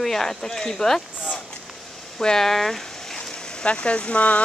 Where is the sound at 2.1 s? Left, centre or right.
Centre.